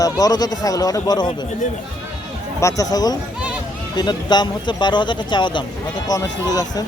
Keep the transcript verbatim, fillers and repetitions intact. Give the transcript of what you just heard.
বড় জাতের ছাগল, অনেক বড় হবে, বাচ্চা ছাগল। তিনের দাম হচ্ছে বারো হাজার টাকা চাওয়া দাম, হয়তো কমের সুযোগ আছে।